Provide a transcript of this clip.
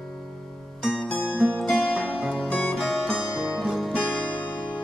(no speech)